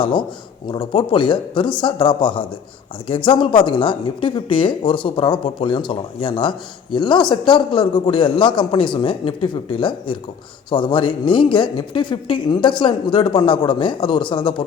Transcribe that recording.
உங்களோட போர்ட்ஃபோலியோ பெருசாக ட்ராப் ஆகாது. அதுக்கு எக்ஸாம்பிள் பார்த்தீங்கன்னா நிஃப்டி 50யே ஒரு சூப்பரான போர்ட்ஃபோலியோன்னு சொல்லலாம். ஏன்னா எல்லா செக்டாருக்குள்ள இருக்கக்கூடிய எல்லா கம்பெனிஸுமே நிஃப்டி 50யில் இருக்கும். ஸோ அது மாதிரி நீங்கள் நிஃப்டி 50 இண்டெக்ஸில் முதலீடு பண்ணால் கூடமே அது ஒரு சிறந்த.